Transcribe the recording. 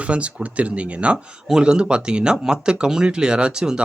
Preference கொடுத்துருந்தீங்கன்னா உங்களுக்கு வந்து பார்த்தீங்கன்னா மற்ற கம்யூனிட்டியில் யாராச்சும் வந்து.